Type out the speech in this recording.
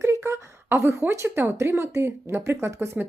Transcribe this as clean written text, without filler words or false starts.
А ви хочете отримати, наприклад, косметичку.